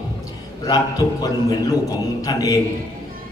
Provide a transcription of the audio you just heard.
รักทุกคนเหมือนลูกของท่านเอง